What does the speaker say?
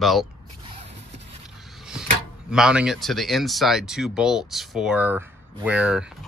Belt, mounting it to the inside two bolts for where